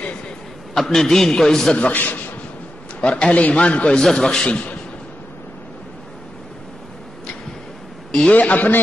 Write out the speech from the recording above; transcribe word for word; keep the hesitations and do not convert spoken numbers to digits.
अपने दीन को इज्जत बख्शी और अहले ईमान को इज्जत बख्शी। ये अपने।